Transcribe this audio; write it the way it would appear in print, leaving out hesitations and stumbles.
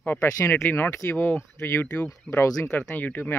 और passionately, not कि वो जो यूट्यूब ब्राउजिंग करते हैं, यूट्यूब में।